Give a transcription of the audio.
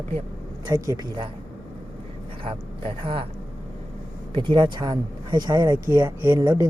เรียบๆใช้เกียร์ P ได้ นะครับ แต่ถ้า เป็นที่ลาดชันให้ใช้อะไรเกียร์ N แล้วดึง